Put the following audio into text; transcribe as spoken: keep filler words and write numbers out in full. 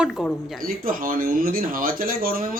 গরম জানো। আজ একটু হাওয়া নেই, অন্যদিন হাওয়া চালায় গরমের।